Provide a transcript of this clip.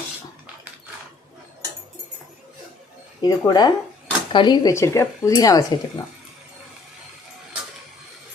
இது கூட கழுவி வச்சுருக்க புதினாவை சேர்த்துக்கலாம்.